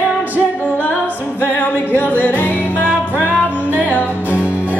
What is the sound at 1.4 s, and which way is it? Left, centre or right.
Music, left.